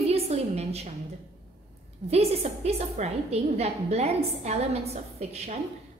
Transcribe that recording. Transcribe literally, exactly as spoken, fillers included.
Previously mentioned. This is a piece of writing that blends elements of fiction,